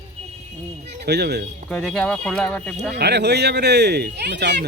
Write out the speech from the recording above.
হয়ে যাবে। কই দেখি আবার খোলা, আবার টেপটা। আরে হয়ে যাবে রে, কোনো চাপ নেই।